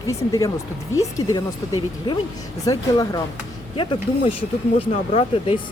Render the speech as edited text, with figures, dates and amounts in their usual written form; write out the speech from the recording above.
8,90, 299 гривень за кілограм. Я так думаю, що тут можна обрати десь.